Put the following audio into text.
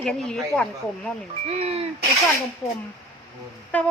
เห็นอีหลีก้อนกลมเนาะนี่ เป็นก้อนกลมๆ แต่ว่า